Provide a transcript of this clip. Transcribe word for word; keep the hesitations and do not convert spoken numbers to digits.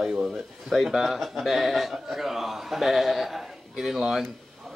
Value of it. Say bah, bah, bah. Get in line.